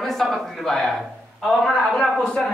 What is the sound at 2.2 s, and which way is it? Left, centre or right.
Speech, centre.